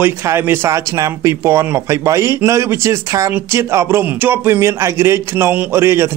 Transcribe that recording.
1ខែមេសាឆ្នាំ2023 នៅវិទ្យាស្ថានជាតិអប់រំជាប់វិមានឯករាជ្យក្នុងរាជធា